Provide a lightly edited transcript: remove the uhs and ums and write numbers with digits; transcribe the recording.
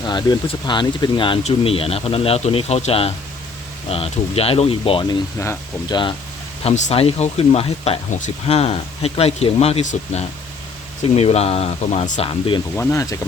เดือนพฤษภานี้จะเป็นงาน junior นะเพราะนั้นแล้วตัวนี้เขาจะ ถูกย้ายลงอีกบ่อหนึ่งนะฮะผมจะทำไซส์เขาขึ้นมาให้แตะ 65 ให้ใกล้เคียงมากที่สุดนะฮะ ซึ่งมีเวลาประมาณ 3 เดือน ผมว่าน่าจะกำ